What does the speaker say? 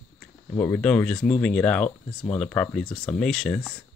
And what we're doing, we're just moving it out. This is one of the properties of summations.